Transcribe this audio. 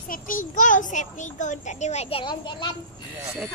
Sepigo, Sepigo untuk dibuat jalan-jalan.